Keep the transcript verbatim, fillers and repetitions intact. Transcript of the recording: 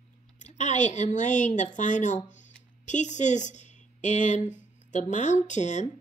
I am laying the final pieces in the mountain.